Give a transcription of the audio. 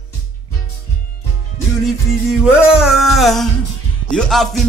You live for the world. You have to.